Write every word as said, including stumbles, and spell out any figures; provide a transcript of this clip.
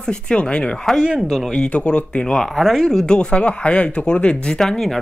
す必要ないのよ。ハイエンドのいいところっていうのは、あらゆる動作が早いところで時短になる。